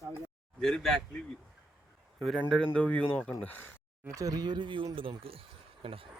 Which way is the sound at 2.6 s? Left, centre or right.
Centre.